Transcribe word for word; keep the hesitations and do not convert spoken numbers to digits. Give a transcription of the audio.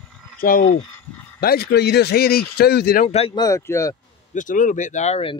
So basically you just hit each tooth. It don't take much, uh, just a little bit there, and